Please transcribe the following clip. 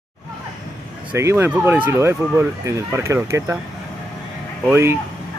Seguimos en Fútbol en Siloé, fútbol en el Parque La Horqueta. Hoy